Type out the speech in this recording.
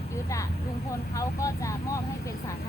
ยึดอะลุงพลเขาก็จะมอบให้เป็นสาธ